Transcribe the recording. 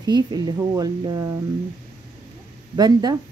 خفيف اللي هو الباندا.